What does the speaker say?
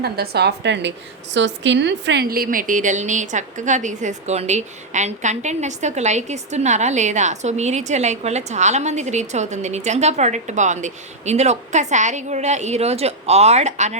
అంత సాఫ్ట్ అండి. So skin friendly మెటీరియల్ని చక్కగా తీసేసుకోండి. అండ్ కంటెంట్ నచ్చితే ఒక లైక్ ఇస్తున్నారా లేదా? సో మీరు ఇచ్చే లైక్ వల్ల చాలామందికి రీచ్ అవుతుంది. నిజంగా ప్రోడక్ట్ బాగుంది. ఇందులో ఒక్క శారీ కూడా ఈరోజు ఆడ్.